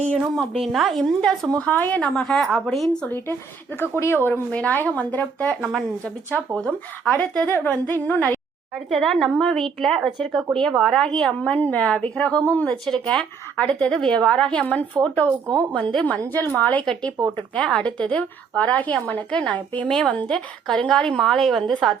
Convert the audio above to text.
செய்யணும் அப்படின்னா இந்த சுமுகாய நமக அப்படின்னு சொல்லிட்டு இருக்கக்கூடிய ஒரு விநாயக மந்திரத்தை நம்ம ஜபிச்சா போதும். அடுத்தது வந்து இன்னும் நிறைய அடுத்ததாக நம்ம வீட்டில் வச்சுருக்கக்கூடிய வாராகி அம்மன் விக்கிரகமும் வச்சுருக்கேன். அடுத்தது வாராகி அம்மன் ஃபோட்டோவுக்கும் வந்து மஞ்சள் மாலை கட்டி போட்டிருக்கேன். அடுத்தது வாராகி அம்மனுக்கு நான் எப்பயுமே வந்து கருங்காலி மாலை வந்து சாத்தி.